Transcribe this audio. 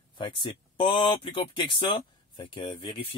Fait que c'est pas plus compliqué que ça. Fait que vérifiez.